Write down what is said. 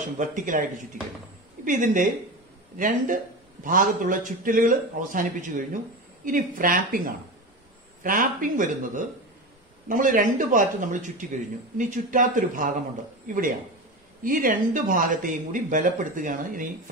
വെർട്ടിക്കലായിട്ട് ചുറ്റി കഴിഞ്ഞു. ഇപ്പൊ ഇതിന്റെ രണ്ട് ഭാഗത്തുള്ള ചുറ്റലുകൾ അവസാനിപ്പിച്ചു കഴിഞ്ഞു. ഇനി ഫ്രാപ്പിംഗ് ആണ്. ഫ്രാപ്പിംഗ് വരുന്നത് നമ്മൾ രണ്ട് പാർട്ട് നമ്മൾ ചുറ്റി കഴിഞ്ഞു. ഇനി ചുറ്റാത്തൊരു ഭാഗമുണ്ട്, ഇവിടെയാണ്. ഈ രണ്ട് ഭാഗത്തെയും കൂടി ബലപ്പെടുത്തുകയാണ് ഇനി.